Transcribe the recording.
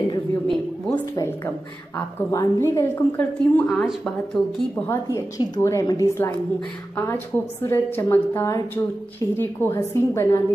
Review में most welcome. आपको warmly welcome करती हूँ। आज बात होगी, बहुत ही अच्छी दो रेमेडीज़ लाई हूँ आज, खूबसूरत चमकदार जो चेहरे को हसीन बनाने।